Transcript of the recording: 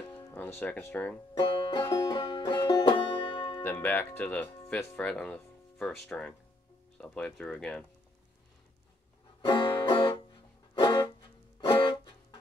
On the second string. Then back to the 5th fret on the first string. So I'll play it through again.